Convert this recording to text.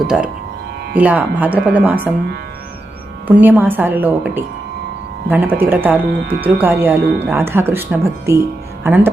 ఇలా భాద్రపద మాసం పుణ్యమాసాలలో ఒకటి. గణపతి వ్రతాలు, పితృకార్యాలు, రాధాకృష్ణ భక్తి, అనంత.